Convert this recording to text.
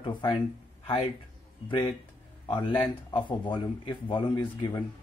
To find height, breadth or length of a volume if volume is given.